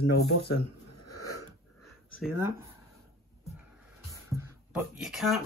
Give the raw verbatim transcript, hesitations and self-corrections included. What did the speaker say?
No button. See that? But you can't